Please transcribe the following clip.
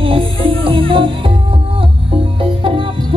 Sinoto.